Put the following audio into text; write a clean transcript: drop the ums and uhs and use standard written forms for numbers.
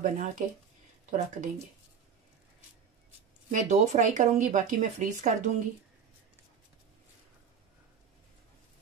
बना के तो रख देंगे। मैं 2 फ्राई करूंगी, बाकी मैं फ्रीज कर दूंगी।